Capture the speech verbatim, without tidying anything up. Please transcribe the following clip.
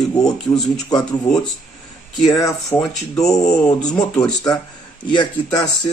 Ligou aqui os vinte e quatro volts, que é a fonte do, dos motores, tá? E aqui tá aceso.